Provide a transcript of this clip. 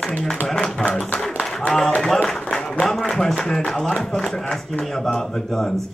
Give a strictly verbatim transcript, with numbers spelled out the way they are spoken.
Your credit cards. Uh, one, one more question. A lot of folks are asking me about the guns.